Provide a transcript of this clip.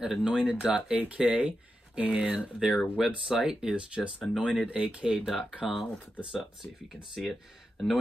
At anointed.ak, and their website is just anointedak.com. I'll put this up, see if you can see it.